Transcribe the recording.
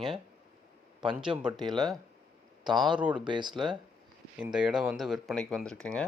பஞ்சம்பட்டியில் தார் ரோடு பேஸில் இந்த இடம் வந்து விற்பனைக்கு வந்திருக்குங்க.